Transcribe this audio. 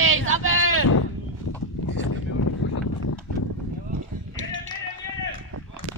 Sabar.